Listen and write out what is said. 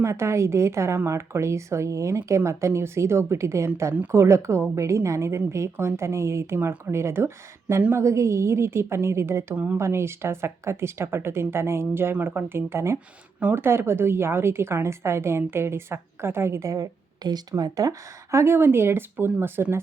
ಮಾತ್ರ ಇದೇ ಥರ ಮಾಡ್ಕೊಳ್ಳಿ. ಸೊ ಏನಕ್ಕೆ ಮತ್ತೆ ನೀವು ಸೀದೋಗ್ಬಿಟ್ಟಿದೆ ಅಂತ ಅಂದ್ಕೊಳ್ಳೋಕ್ಕೆ ಹೋಗಬೇಡಿ. ನಾನು ಇದನ್ನು ಬೇಕು ಅಂತಲೇ ಈ ರೀತಿ ಮಾಡ್ಕೊಂಡಿರೋದು. ನನ್ನ ಮಗುಗೆ ಈ ರೀತಿ ಪನ್ನೀರ್ ಇದ್ದರೆ ತುಂಬಾ ಇಷ್ಟ, ಸಖತ್ ಇಷ್ಟಪಟ್ಟು ತಿಂತಾನೆ, ಎಂಜಾಯ್ ಮಾಡ್ಕೊಂಡು ತಿಂತಾನೆ. ನೋಡ್ತಾ ಇರ್ಬೋದು ಯಾವ ರೀತಿ ಕಾಣಿಸ್ತಾ ಇದೆ ಅಂತೇಳಿ, ಸಖತ್ತಾಗಿದೆ ಟೇಸ್ಟ್ ಮಾತ್ರ. ಹಾಗೆ ಒಂದು 2 ಸ್ಪೂನ್ ಮೊಸರನ್ನ.